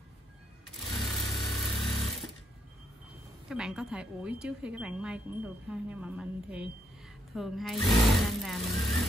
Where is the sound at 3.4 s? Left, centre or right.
Centre.